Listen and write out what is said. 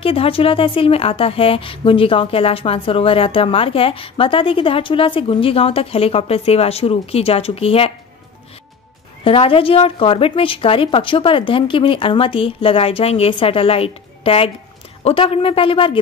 के धारचूला तहसील में आता है। गुंजी गांव कैलाश मानसरोवर यात्रा मार्ग है। बता दें कि धारचूला से गुंजी गांव तक हेलीकॉप्टर सेवा शुरू की जा चुकी है। राजाजी और कॉर्बेट में शिकारी पक्षियों पर अध्ययन की मिली अनुमति, लगाए जाएंगे सैटेलाइट टैग। उत्तराखंड में पहली बार।